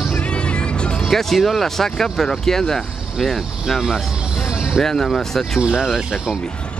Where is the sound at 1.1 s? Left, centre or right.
Centre.